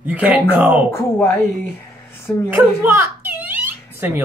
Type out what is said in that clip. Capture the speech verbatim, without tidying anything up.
You can't know. Kawaii Simulation. Kawaii Simulation.